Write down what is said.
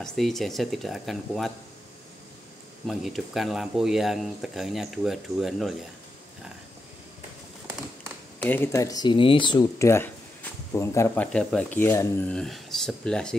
Pasti genset tidak akan kuat menghidupkan lampu yang tegangnya 220 ya. Nah. Oke, kita di sini sudah bongkar pada bagian sebelah sini.